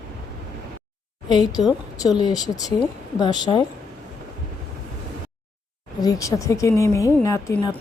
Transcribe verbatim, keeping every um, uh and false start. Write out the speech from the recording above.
এই তো চলে এসেছি বাসায়। রিক্সা থেকে নেমেই নাতি নাত।